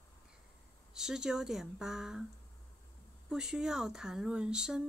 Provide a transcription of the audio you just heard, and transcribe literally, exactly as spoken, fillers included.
十九点八，不需要谈论生。